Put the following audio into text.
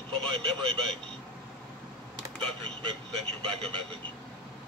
From my memory banks. Dr. Smith sent you back a message.